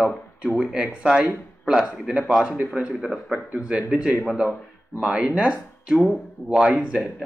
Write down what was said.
2xi plus ഇതിന്റെ partial differential with respect to z ചെയ്യുമ്പോൾ എന്താവും? -2yz.